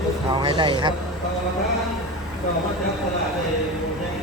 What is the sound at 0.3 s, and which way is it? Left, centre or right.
Speech, centre.